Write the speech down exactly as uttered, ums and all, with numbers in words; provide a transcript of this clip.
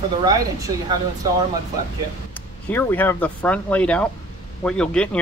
For the ride and show you how to install our mud flap kit. Here we have the front laid out. What you'll get in your